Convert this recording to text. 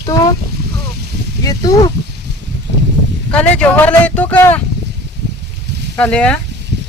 तू ये तू काले जव्हारला येतो का काल्या?